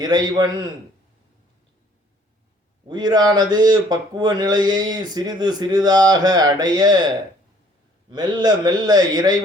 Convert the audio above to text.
இறைவன் உயிரானது பக்குவ நிலையை சிறிது சிறிதாக அடைய மெல்ல மெல்ல.